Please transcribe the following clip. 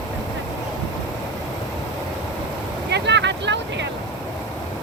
याला हात लावू दे याला.